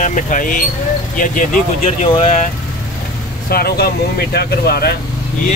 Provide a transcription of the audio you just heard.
मिठाई या जेदी गुज्जर जो है सारों का मुंह मीठा करवा रहा है। ये।